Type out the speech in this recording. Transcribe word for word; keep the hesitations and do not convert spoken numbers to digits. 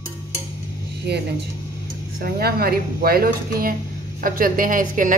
ये लें जी, सेवइयाँ हमारी बॉयल हो चुकी हैं। अब चलते हैं इसके।